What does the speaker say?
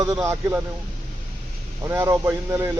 ಅದನ್ನು ಹಾಕಿಲ್ಲ ನೀವು. ಅವನು ಯಾರೋ ಒಬ್ಬ ಹಿನ್ನೆಲೆಯಲ್ಲಿ.